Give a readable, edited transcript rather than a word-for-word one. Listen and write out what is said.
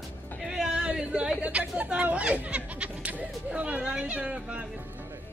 Y mira, David, ay, que está acostado ahí. Toma, David, se lo pague.